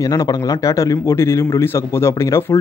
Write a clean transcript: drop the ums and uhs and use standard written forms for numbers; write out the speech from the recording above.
என்னென்ன படங்கள்லாம் தேட்டர்லையும் ஓடிடிலையும் ரிலீஸ் ஆக போகுது அப்படிங்கிற ஃபுல்